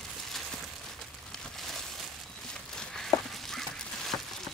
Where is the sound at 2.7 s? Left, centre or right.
Centre.